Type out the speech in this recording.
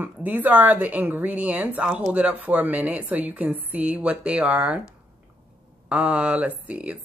These are the ingredients. I'll hold it up for a minute so you can see what they are. Let's see. It's